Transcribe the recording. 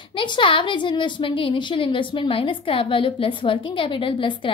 Next average ಇನ್ವೆಸ್ಟ್ಮೆಂಟ್ಗೆ initial investment minus scrap value plus working capital plus scrap.